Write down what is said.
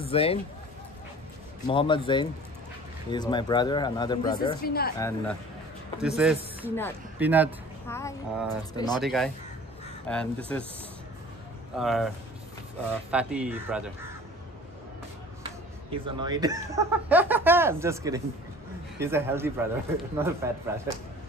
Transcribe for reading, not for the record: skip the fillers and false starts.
Zain, Muhammad Zain. He is my brother, another brother. This is Peanut. And this is Peanut. Peanut. Hi. The naughty guy. And this is our fatty brother. He's annoyed. I'm just kidding. He's a healthy brother, not a fat brother.